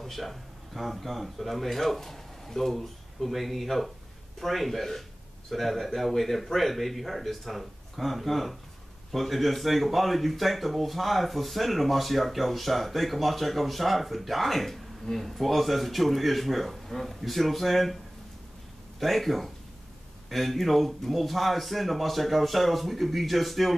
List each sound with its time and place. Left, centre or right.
0.0 s a man's voice: centre
18.9 s speech: centre